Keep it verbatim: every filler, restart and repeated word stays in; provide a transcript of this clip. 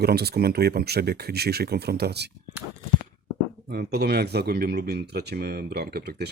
Gorąco skomentuje pan przebieg dzisiejszej konfrontacji. Podobnie jak z Zagłębiem Lubin, tracimy bramkę praktycznie.